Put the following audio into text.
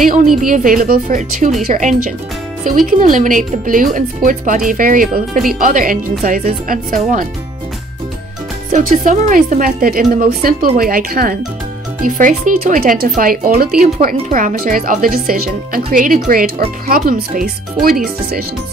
May only be available for a 2-litre engine, so we can eliminate the blue and sports body variable for the other engine sizes and so on. So to summarize the method in the most simple way I can, you first need to identify all of the important parameters of the decision and create a grid or problem space for these decisions.